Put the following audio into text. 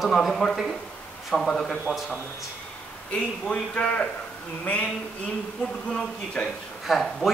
November থেকে সম্পাদকের পদ সামলাচ্ছি। এই বইটার মেন ইনপুটগুলো কি চাইছো? হ্যাঁ, বই।